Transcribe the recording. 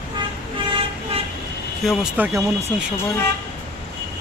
কি অবস্থা, কেমন আছেন সবাই?